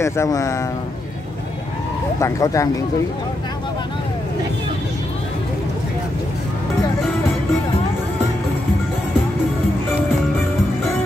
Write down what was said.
Sao mà tặng khẩu trang miễn phí?